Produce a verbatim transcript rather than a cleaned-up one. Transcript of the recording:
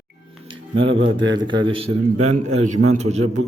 Merhaba değerli kardeşlerim, ben Ercüment Hoca. Bugün